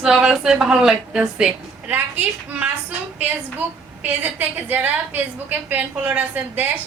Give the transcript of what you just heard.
সব আছে, ভালো লাগতেছে। রাকিব মাসুম ফেসবুক পেজের থেকে যারা ফেসবুকে ফ্যান ফলোয়ার আছেন দেশ।